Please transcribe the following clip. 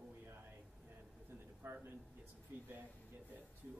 OEI and within the department, get some feedback and get that to